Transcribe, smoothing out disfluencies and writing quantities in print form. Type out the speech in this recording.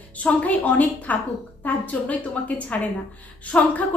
সংখ্যায় অনেক থাকুক, তার জন্যই তোমাকে ছাড়ে না। সংখ্যা।